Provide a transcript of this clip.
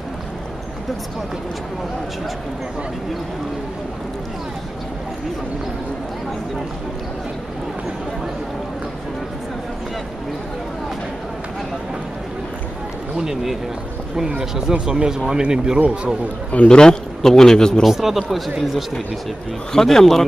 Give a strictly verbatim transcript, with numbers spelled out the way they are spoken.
Dă-ți spate atunci până la ora cinci cumva. Da, Unde ne, unde ne așezăm sau mergem la mine în birou sau... În birou? Dar unde aveți birou? Strada Păcii treizeci și trei, este pe... Haidem, dar.